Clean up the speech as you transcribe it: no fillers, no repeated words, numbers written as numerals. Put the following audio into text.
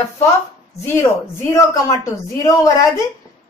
F of 0, 0, 2, 0 வராது.